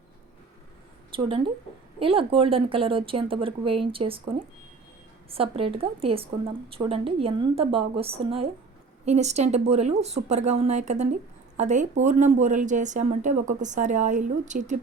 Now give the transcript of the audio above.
చూడండి, ఇలా golden colour వచ్చేంత వరకు వేయించేసుకొని సపరేట్గా తీసుకుందాం. చూడండి ఎంత బాగొస్తున్నాయో. ఇన్స్టెంట్ బూరెలు సూపర్గా ఉన్నాయి కదండి. అదే పూర్ణం బూరెలు చేసామంటే ఒక్కొక్కసారి ఆయిల్ చిట్లు.